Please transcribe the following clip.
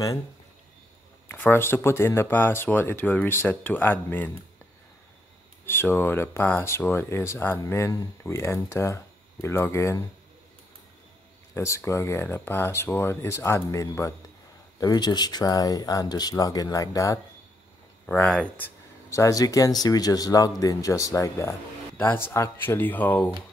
For us to put in the password, it will reset to admin. So the password is admin. We enter, we log in. Let's go again. The password is admin, but let me just try and just log in like that. Right. So as you can see, we just logged in just like that. That's actually how